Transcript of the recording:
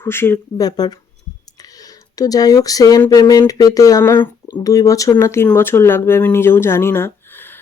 খুশির ব্যাপার। তো যাই হোক, সেকেন্ড পেমেন্ট পেতে আমার 2 বছর না 3 বছর লাগবে আমি নিজেও জানি না।